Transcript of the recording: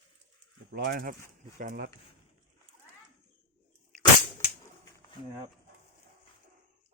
เรียบร้อยครับดูการรัด นี่ครับ